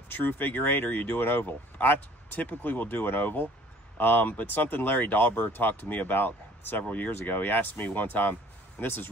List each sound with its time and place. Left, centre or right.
0.1 s speech: left